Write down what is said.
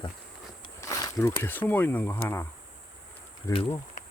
이렇게 숨어 있는 거 하나, 그리고